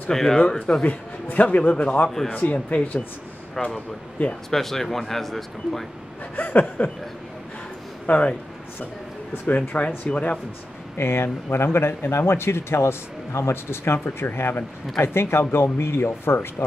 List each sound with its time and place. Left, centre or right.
0.1 s speech: centre
0.7 s a man's voice: left
1.3 s a man's voice: left
1.6 s speech: left
3.6 s speech: centre
6.3 s chuckle: left
8.1 s speech: left
9.7 s speech: left
11.0 s speech: left
11.4 s speech: left
15.0 s speech: left